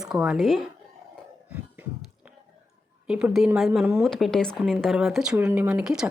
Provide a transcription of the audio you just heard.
ఇప్పుడు దీని మీద మనం మూత పెట్టేసుకున్న తర్వాత చూడండి, మనకి.